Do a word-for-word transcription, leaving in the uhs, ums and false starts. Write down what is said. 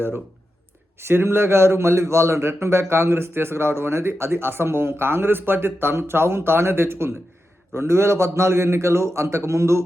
షర్మిల గారు మళ్ళీ వాళ్ళని రిటర్న్ బ్యాక్ కాంగ్రెస్ తీసుకురావడం అనేది అది అసంభవం. కాంగ్రెస్ పార్టీ తన చావును తానే తెచ్చుకుంది. రెండు వేల పద్నాలుగు ఎన్నికలు అంతకుముందు.